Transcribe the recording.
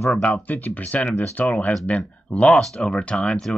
About 50% of this total has been lost over time through